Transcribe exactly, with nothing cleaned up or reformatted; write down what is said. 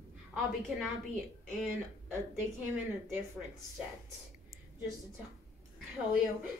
Obby cannot be in. A, they came in a different set. Just to tell you.